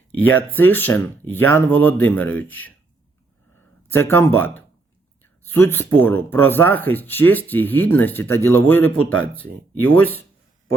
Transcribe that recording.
Яцишин Ян Володимирович. Це комбат. Суть спору про захист честі, гідності та ділової репутації. І ось.